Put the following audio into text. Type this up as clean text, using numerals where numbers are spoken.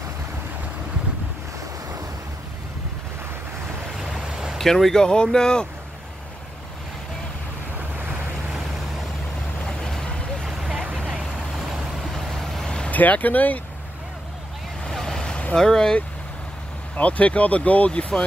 Can we go home now? Taconite? All right. I'll take all the gold you find.